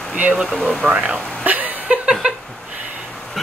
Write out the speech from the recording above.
Yeah, it look a little brown.